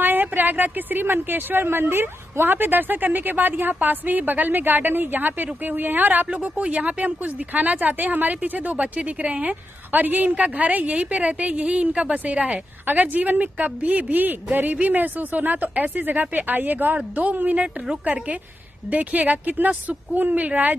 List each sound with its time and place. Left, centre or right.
0.0 s a woman's voice: right